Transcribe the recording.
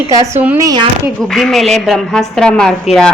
ಈಗ ಸುಮ್ಮನೆ ಯಾಕೆ ಗುಬ್ಬಿ ಮೇಲೆ ಬ್ರಹ್ಮಾಸ್ತ್ರ ಮಾಡ್ತೀರಾ?